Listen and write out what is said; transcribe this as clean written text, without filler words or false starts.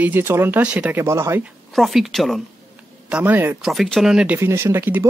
এই যে চলনটা সেটাকে বলা হয় ট্রফিক চলন। তার মানে ট্রফিক চলনের ডেফিনেশনটা কি দিব?